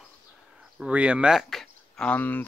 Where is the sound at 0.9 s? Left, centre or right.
Right.